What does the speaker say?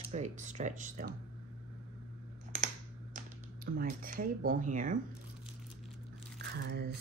Great stretch though. My table here, because